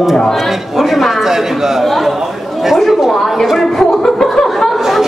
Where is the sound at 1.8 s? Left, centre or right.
Centre.